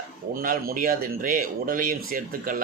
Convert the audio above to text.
உன்னால் முடியாதென்றே உடலையும் சேர்த்து.